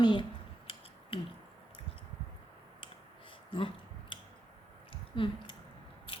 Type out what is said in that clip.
มี เนาะ